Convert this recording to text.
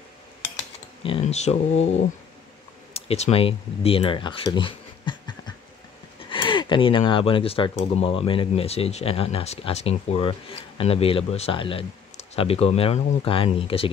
Yan, so it's my dinner actually. Kanina nga habang nag-start ko gumawa, may nag-message and asking for an available salad. Sabi ko, meron akong kani kasi.